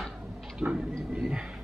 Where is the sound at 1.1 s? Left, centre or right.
Centre.